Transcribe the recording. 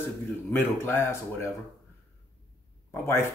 If you're just middle class or whatever. My wife